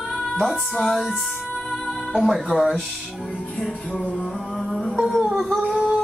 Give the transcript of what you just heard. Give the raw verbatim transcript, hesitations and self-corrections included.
That's right. Oh my gosh.